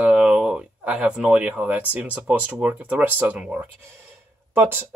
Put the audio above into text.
So I have no idea how that's even supposed to work if the rest doesn't work. But